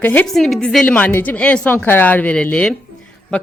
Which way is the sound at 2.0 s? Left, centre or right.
Left.